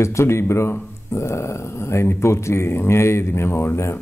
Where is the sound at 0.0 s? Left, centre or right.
Left.